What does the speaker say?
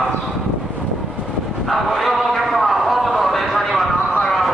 なお、ご利用のお客様、ホームと電車には段差が。